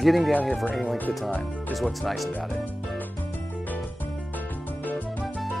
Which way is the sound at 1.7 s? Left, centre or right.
Centre.